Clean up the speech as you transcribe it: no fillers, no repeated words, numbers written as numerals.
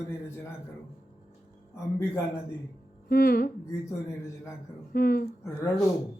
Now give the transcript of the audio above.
રચના કરો. અંબિકા નદી ગીતોની રચના કરો. રડો.